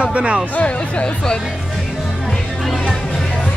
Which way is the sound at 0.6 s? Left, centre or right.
Left.